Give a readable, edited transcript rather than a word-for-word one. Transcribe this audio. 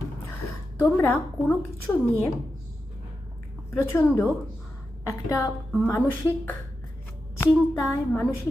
তোমরা কোনো কিছু নিয়ে প্রচণ্ড একটা মানসিক চিন্তায়, মানসিক।